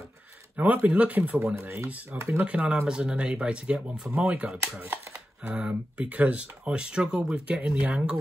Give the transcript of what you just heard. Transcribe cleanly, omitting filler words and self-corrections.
Now, I've been looking for one of these. I've been looking on Amazon and eBay to get one for my GoPro because I struggle with getting the angle.